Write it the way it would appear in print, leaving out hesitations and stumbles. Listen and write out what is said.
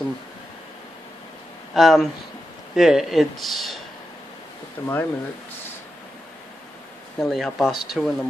Yeah, it's at the moment it's nearly 2:30 in the